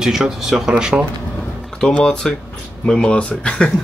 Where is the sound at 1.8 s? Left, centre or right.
Centre.